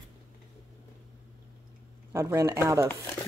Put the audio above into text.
I'd run out of